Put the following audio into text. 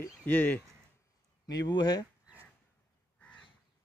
ये नींबू है।